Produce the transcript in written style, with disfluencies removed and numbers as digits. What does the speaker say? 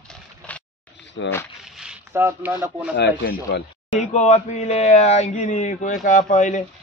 Sawa. Sasa tunaenda kuona spice Haya, twende shop. Pale. Iko wapi ile ingine kuweka hapa ile?